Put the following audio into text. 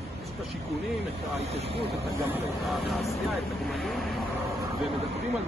יש את השיכונים, את ההתיישבות, את התעשייה, את הגמלים, ומדברים על